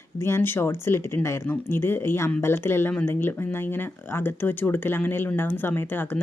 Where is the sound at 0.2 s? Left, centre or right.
Left.